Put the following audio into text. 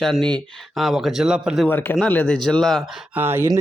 ఒక జిల్లా పరిధి వరకైనా లేదా జిల్లా ఎన్ని?